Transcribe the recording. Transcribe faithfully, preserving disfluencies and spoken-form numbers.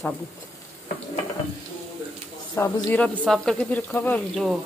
साबुत साबुत ज़ीरा भी साफ करके भी रखा हुआ और जो।